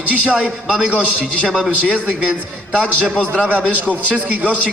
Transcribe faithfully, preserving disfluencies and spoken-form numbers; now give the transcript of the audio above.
Dzisiaj mamy gości, dzisiaj mamy przyjezdnych, więc także pozdrawiam Myszków, wszystkich gości.